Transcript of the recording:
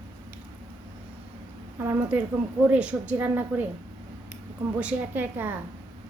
আমার মতো এরকম করে সবজি রান্না করে এরকম বসে একা একা।